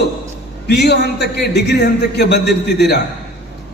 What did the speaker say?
PU ಹಂತಕ್ಕೆ, degree ಹಂತಕ್ಕೆ ಬಂದಿರ್ತಿದ್ದೀರಾ.